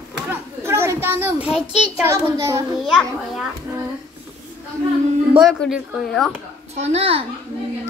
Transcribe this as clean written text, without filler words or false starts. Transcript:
그럼 일단은 돼지 저금 고기야 뭐야? 뭘 그릴 거예요? 저는.